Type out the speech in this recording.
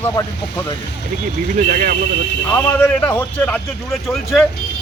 পার্টির পক্ষ থেকে। এটা কি বিভিন্ন জায়গায় আপনাদের হচ্ছে? আমাদের এটা হচ্ছে, রাজ্য জুড়ে চলছে।